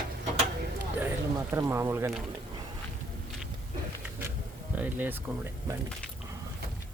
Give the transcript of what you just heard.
టైర్లు మాత్రం మామూలుగానే ఉన్నాయి. టైర్లు వేసుకున్నాడే బండి.